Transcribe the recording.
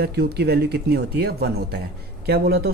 Cube की value कितनी होती है, 1 होता है। क्या बोला था?